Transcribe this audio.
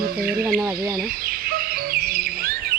കയറി വന്ന വഴിയാണ്.